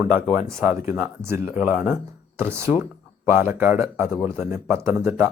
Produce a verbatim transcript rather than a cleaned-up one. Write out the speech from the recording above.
ഉണ്ടാക്കുവാൻ സാധിക്കുന്ന ജില്ലകളാണ് തൃശ്ശൂർ, പാലക്കാട്, അതുപോലെ തന്നെ പത്തനംതിട്ട.